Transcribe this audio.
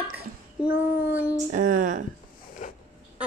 Nun.